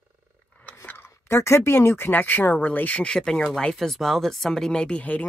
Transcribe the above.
There could be a new connection or relationship in your life as well that somebody may be hating.